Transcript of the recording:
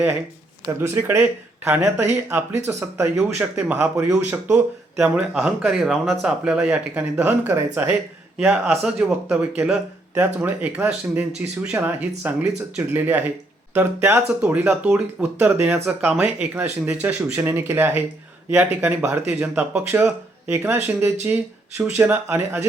आहे. तर दुसरीकडे ठाण्यातही आपलीच सत्ता येऊ शकते, महापौर येऊ शकतो, त्यामुळे अहंकारी रावणाचं आपल्याला या ठिकाणी दहन करायचं आहे, या असं जे वक्तव्य केलं त्याचमुळे एकनाथ शिंदेंची शिवसेना ही चांगलीच चिडलेली आहे. तर त्याच तोडीला तोड उत्तर देण्याचं कामही एकनाथ शिंदेच्या शिवसेनेने केले आहे. या ठिकाणी भारतीय जनता पक्ष, एकनाथ शिंदेची शिवसेना आणि अजित